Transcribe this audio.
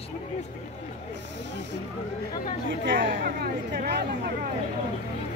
Yeter. Yeter ağlama.